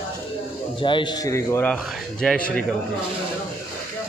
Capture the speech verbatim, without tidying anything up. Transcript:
जय श्री गोरख, जय श्री कल्कि।